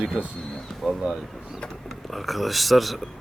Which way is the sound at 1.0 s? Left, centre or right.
Right.